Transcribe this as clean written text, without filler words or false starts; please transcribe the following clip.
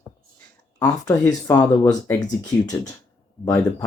After his father was executed by the